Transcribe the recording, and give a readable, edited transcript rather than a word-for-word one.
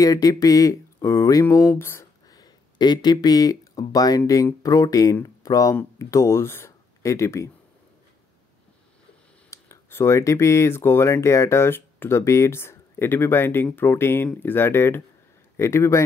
ATP removes ATP binding protein from those ATP. So ATP is covalently attached to the beads, ATP binding protein is added, ATP